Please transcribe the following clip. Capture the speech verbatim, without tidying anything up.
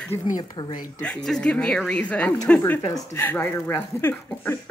Give me a parade to be in, right? Just give me a reason. Oktoberfest is right around the corner.